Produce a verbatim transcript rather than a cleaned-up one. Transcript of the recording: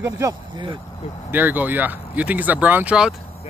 Gonna jump. Yeah. There you go, yeah. You think it's a brown trout?